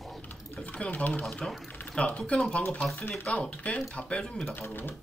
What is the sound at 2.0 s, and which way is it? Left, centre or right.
Speech, left.